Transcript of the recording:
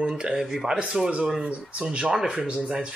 Und wie war das so, so ein Genrefilm, so ein Science